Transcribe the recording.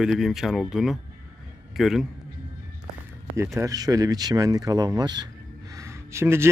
Böyle bir imkan olduğunu görün. Yeter. Şöyle bir çimenlik alan var. Şimdi.